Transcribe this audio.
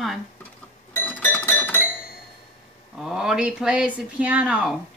On. Odie plays the piano.